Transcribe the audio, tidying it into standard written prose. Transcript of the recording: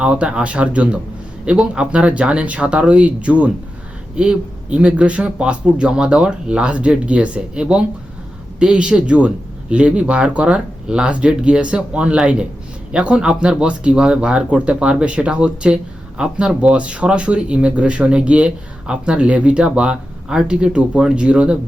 আওতায় আসার জন্য। এবং আপনারা জানেন 17ই জুন এই ইমিগ্রেশনের পাসপোর্ট জমা দেওয়ার লাস্ট ডেট গিয়েছে এবং 23শে জুন লেভি ভায়ার করার লাস্ট ডেট গিয়েছে অনলাইনে। এখন আপনার বস কিভাবে ভায়ার করতে পারবে সেটা হচ্ছে আপনার বস সরাসরি ইমিগ্রেশনে গিয়ে আপনার লেভিটা বা আরটিকে 2.0।